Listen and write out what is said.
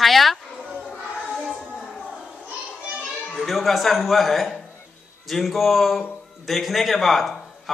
दिखाया। वीडियो का असर हुआ है, जिनको देखने के बाद।